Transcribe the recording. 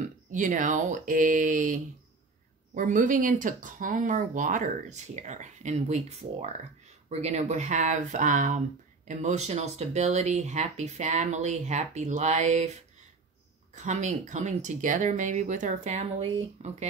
You know, we're moving into calmer waters here in week 4. We're going to have emotional stability, happy family, happy life, coming together maybe with our family, okay?